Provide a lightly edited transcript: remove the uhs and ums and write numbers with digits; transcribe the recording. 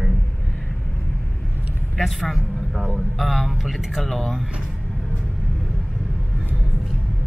That's from political law.